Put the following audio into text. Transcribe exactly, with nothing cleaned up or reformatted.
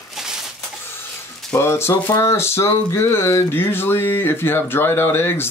But so far, so good. Usually, if you have dried out eggs,